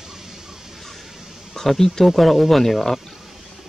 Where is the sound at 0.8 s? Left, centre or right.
Centre.